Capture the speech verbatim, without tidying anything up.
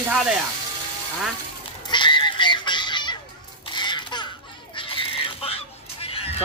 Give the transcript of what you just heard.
他的呀？啊？